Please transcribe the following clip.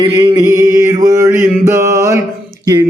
நீர் வழிந்தால் என்.